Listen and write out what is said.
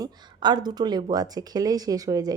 আর দুটো লেবু আছে, খেলেই শেষ হয়ে যায়।